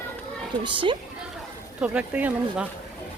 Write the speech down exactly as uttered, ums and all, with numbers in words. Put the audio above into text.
Tobişi, Toprak da yanımda.